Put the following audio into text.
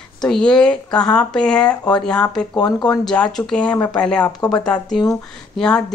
तो ये कहाँ पे है और यहाँ पे कौन कौन जा चुके हैं, मैं पहले आपको बताती हूँ। यहाँ।